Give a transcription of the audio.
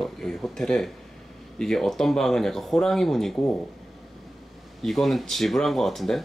여기 호텔에 이게 어떤 방은 약간 호랑이 문이고 이거는 지브라인 것 같은데?